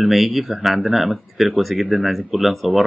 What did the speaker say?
ما يجي، فإحنا عندنا أماكن كتير كويسة جدا عايزين كلها نصورها.